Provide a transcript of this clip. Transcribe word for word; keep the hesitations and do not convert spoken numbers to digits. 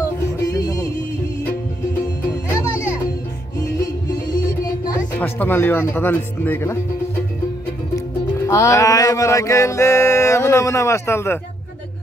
Таштаналиеванын тоналистиндей экен, а? Ай, баракелде, мына мына башталды.